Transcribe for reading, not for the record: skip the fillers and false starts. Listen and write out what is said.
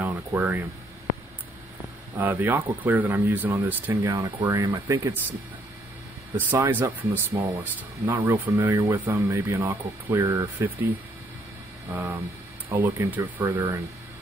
Aquarium. The AquaClear that I'm using on this 10-gallon aquarium, I think it's the size up from the smallest. I'm not real familiar with them, maybe an AquaClear 50. I'll look into it further and